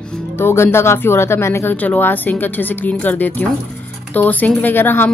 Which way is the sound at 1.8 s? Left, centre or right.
Left.